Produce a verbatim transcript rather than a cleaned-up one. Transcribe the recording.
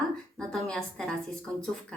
Natomiast teraz jest końcówka.